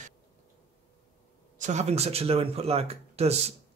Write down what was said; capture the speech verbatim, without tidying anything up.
So having such a low input lag does